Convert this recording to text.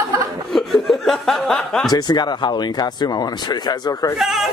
Jason got a Halloween costume. I want to show you guys real quick.